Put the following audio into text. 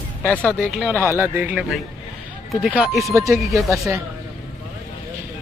पैसा देख लें और हालात देख लें भाई। तो दिखा इस बच्चे की क्या पैसे हैं।